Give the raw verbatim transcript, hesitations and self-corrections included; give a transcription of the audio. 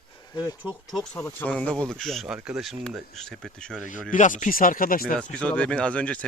Evet, çok çok sala çaba sarf Sonunda bulduk. ettik yani. Şu arkadaşımın da sepeti şöyle görüyorsunuz. Biraz pis arkadaşlar. Biraz pis oldu. Demin az önce.